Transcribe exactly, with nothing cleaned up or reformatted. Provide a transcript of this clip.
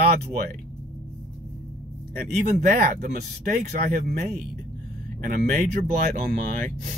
God's way. And even that, the mistakes I have made, and a major blight on my